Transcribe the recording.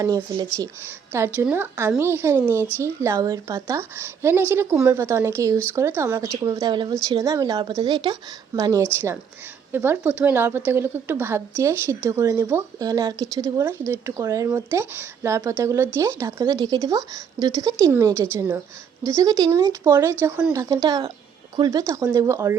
বানিয়ে ফেলেছি। তার জন্য আমি এখানে নিয়েছি লাউয়ের পাতা। এখানে অ্যাকচুয়ালি কুমড়োর পাতা অনেকে ইউজ করে, তো আমার কাছে কুমড়োর পাতা অ্যাভেলেবল ছিল না, আমি লাউয়ের পাতা দিয়ে এটা বানিয়েছিলাম। এবার প্রথমে লাউয়ের পাতাগুলোকে একটু ভাপ দিয়ে সিদ্ধ করে নেব। এখানে আর কিছু দেবো না, শুধু একটু কড়াইয়ের মধ্যে লাউয়ের পাতাগুলো দিয়ে ঢাকনাতে ঢেকে দেবো 2 থেকে 3 মিনিটের জন্য। 2 থেকে 3 মিনিট পরে যখন ঢাকনাটা খুলবে তখন দেখবো।